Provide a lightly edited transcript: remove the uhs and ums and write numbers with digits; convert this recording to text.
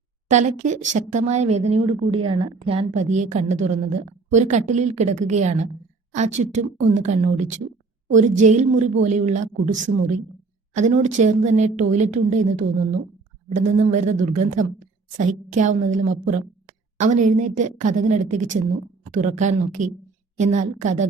തലയ്ക്ക് ശക്തമായ വേദനയോടുകൂടിയാണ് ധ്യാൻ പതിയെ കണ്ണു തുറന്നത്. ഒരു കട്ടിലിൽ കിടക്കുകയാണ്. ആ ചുറ്റും ഒന്ന് കണ്ണോടിച്ചു. ഒരു ജയിൽ മുറി പോലെയുള്ള കുടുസുമുറി. അതിനോട് ചേർന്ന് തന്നെ ടോയ്ലറ്റ് ഉണ്ട് എന്ന് തോന്നുന്നു. അവിടെ നിന്നും വരുന്ന ദുർഗന്ധം സഹിക്കാവുന്നതിലും അപ്പുറം. അവൻ എഴുന്നേറ്റ് കതകിനടുത്തേക്ക് ചെന്നു. തുറക്കാൻ നോക്കി. എന്നാൽ കതക്.